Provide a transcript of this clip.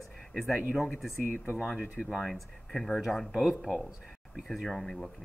is that you don't get to see the longitude lines converge on both poles because you're only looking